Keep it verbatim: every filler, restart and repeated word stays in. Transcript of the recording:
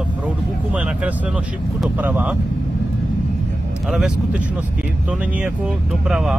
V roadbooku mají nakresleno šipku doprava, ale ve skutečnosti to není jako doprava.